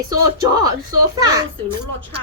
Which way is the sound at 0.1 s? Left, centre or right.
Centre.